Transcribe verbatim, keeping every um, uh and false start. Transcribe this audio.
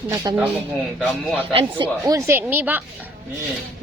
เราก็มี ตำบักหุ่งตำมั่ว อัน ตำซั่ว วุ้นเส้นมีบ่ นี่